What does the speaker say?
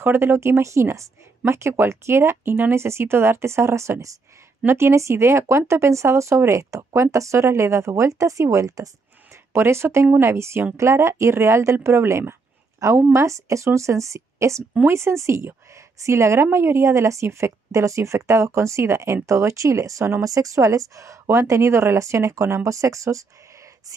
De lo que imaginas, más que cualquiera, y no necesito darte esas razones. No tienes idea cuánto he pensado sobre esto, cuántas horas le he dado vueltas y vueltas. Por eso tengo una visión clara y real del problema. Aún más, es muy sencillo. Si la gran mayoría de los infectados con SIDA en todo Chile son homosexuales o han tenido relaciones con ambos sexos,